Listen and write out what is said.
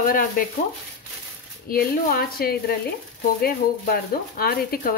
Cover ಆಗಬೇಕು, ಎಲ್ಲೂ ಆಚೆ ಇದರಲ್ಲಿ ಹೊಗೆ ಹೋಗಬಾರ್ದು, ಆ ರೀತಿ ಕವರ್.